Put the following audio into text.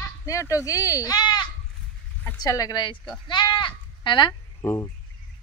नहीं उठोगी? अच्छा लग रहा है इसको, है ना?